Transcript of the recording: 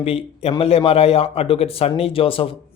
MP, എംഎൽഎമാരായ advocate Sunny Joseph.